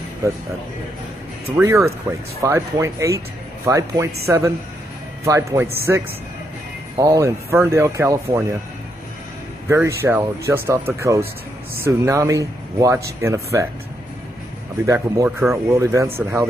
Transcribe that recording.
But three earthquakes, 5.8, 5.7, 5.6, all in Ferndale, California. Very shallow, just off the coast. Tsunami watch in effect. I'll be back with more current world events and how